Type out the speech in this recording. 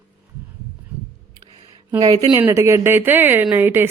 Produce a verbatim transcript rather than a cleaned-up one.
ఇంకా అయితే నిన్నటి గడ్డ అయితే నైట్.